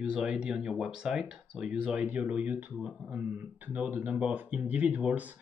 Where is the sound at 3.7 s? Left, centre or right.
Right.